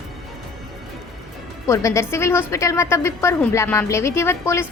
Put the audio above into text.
Porbandar civil હોસ્પિટલમાં તબીબ પર હુમલા મામલે વિધિવત પોલીસ.